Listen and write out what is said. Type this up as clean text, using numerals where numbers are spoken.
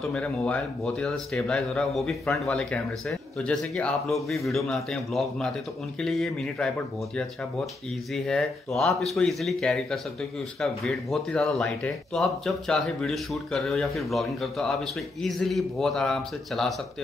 तो मेरा मोबाइल बहुत ही ज़्यादा स्टेबलाइज हो रहा है, वो भी फ्रंट वाले कैमरे से। तो जैसे कि आप लोग भी वीडियो बनाते हैं, व्लॉग बनाते हैं, तो उनके लिए ये मिनी ट्राइपॉड बहुत ही अच्छा, बहुत ईजी है। तो आप इसको इजीली कैरी कर सकते हो क्योंकि उसका वेट बहुत ही ज़्यादा लाइट है। तो आप जब चाहे वीडियो शूट कर रहे हो या फिर व्लॉगिंग करते हो, आप इसको ईजिली बहुत आराम से चला सकते हो।